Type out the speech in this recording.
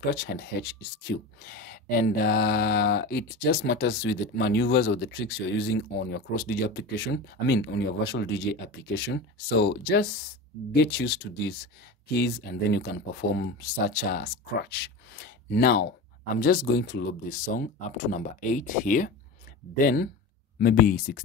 Scratch and H is Q. And it just matters with the maneuvers or the tricks you're using on your CrossDJ application, I mean on your virtual DJ application. So just get used to these keys and then you can perform such a scratch. Now I'm just going to loop this song up to number 8 here, then maybe 6.